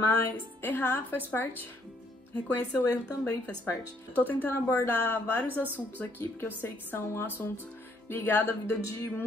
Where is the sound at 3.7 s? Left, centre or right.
Left.